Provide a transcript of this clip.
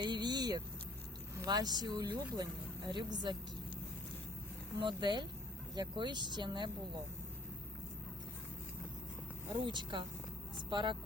Привіт! Ваші улюблені рюкзаки. Модель, якої ще не було. Ручка з.